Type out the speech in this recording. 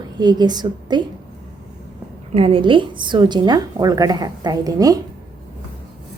ಹೀಗೆ ಸುತ್ತಿ ನಾನಿಲ್ಲಿ ಸೂಜಿನ ಒಳಗಡೆ ಹಾಕ್ತಾಯಿದ್ದೀನಿ.